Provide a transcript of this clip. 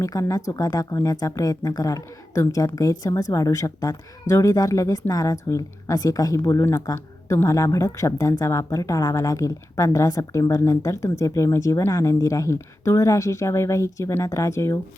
एकमेकांना चुका दाखवण्याचा प्रयत्न कराल. तुमच्यात गैरसमज वाढू शकतात. जोडीदार लगेच नाराज होईल असे काही बोलू नका. तुम्हाला भडक शब्दांचा वापर टाळावा लागेल. 15 सप्टेंबरनंतर तुमचे प्रेमजीवन आनंदी राहील. तुळ राशीच्या वैवाहिक जीवनात राजयोग.